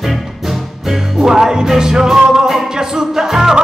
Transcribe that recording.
ワイドショーのキャスター。